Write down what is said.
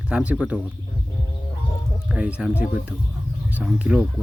30 กว่าตัวครับ ไก่ 30 กว่าตัว 2 กิโลกว่า